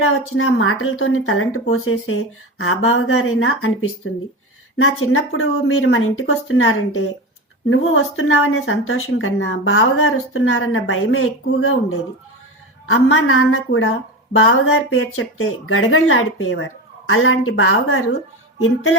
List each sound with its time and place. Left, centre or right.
0.0 s a woman's voice: left